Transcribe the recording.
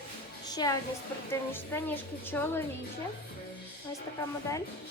Ще одні спортивні штанішки чоловічі. Ось така модель.